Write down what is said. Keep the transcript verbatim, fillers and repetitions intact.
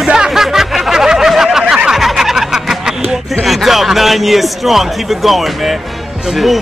E-Dub, nine years strong. Keep it going, man. The move.